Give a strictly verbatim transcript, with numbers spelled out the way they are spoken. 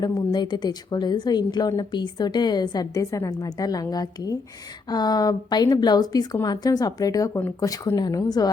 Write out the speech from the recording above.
ముందైతే తెచ్చుకోలేదు. సో ఇంట్లో ఉన్న పీస్ తోటే సర్దేశాను అనమాట లంగాకి. పైన బ్లౌజ్ పీస్కి మాత్రం సపరేట్గా కొనుక్కొచ్చుకున్నాను. సో.